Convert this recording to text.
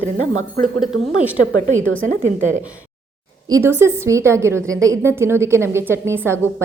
ಮಕ್ಕಳು ಕೂಡ ತುಂಬ ಇಷ್ಟಪಟ್ಟು ಈ ದೋಸೆನ ತಿಂತಾರೆ. ಈ ದೋಸೆ ಸ್ವೀಟ್ ಆಗಿರೋದ್ರಿಂದ ಇದನ್ನ ತಿನ್ನೋದಕ್ಕೆ ನಮಗೆ ಚಟ್ನಿ, ಸಾಗು.